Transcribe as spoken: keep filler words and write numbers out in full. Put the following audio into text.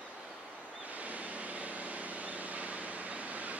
(no speech)